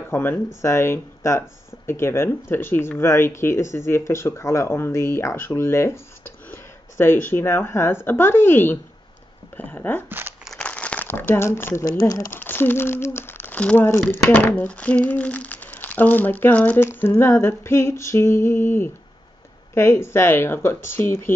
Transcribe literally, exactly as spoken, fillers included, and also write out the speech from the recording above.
Common, so that's a given. So she's very cute. This is the official colour on the actual list. So she now has a buddy. Put her there. Down to the left two. What are we gonna do? Oh my god, it's another peachy. Okay, so I've got two